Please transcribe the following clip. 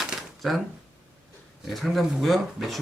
짠. 네, 상단부고요. 메쉬.